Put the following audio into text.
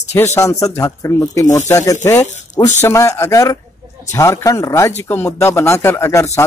6 सांसद झारखंड मुक्ति मोर्चा के थे। उस समय अगर झारखंड राज्य को मुद्दा बनाकर अगर